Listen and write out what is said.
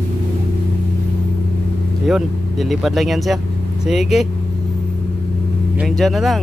So yun, lilipad lang yan siya. Sige. Hanggang dyan na lang.